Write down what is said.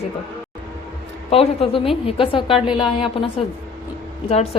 येतो. पाहू शकता तुम्ही हे कसं काढलेलं आहे आपण असं जाडसर.